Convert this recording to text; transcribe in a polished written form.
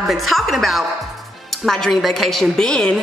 I've been talking about my dream vacation being